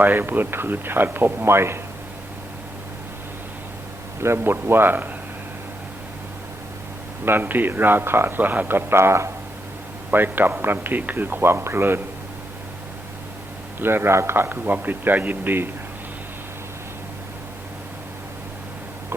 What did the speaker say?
เพื่อถือชาติภพใหม่ และบทว่า นันทิราคะสหกตา ไปกับนันทิคือความเพลิน และราคะคือความติดใจยินดี